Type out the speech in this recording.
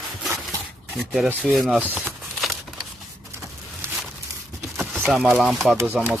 Interesuje nas sama lampa do zamocowania.